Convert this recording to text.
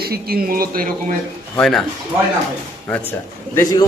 দেশি কিং মূলত এরকমের হয় না। হয় না ভাই। আচ্ছা, দেশি।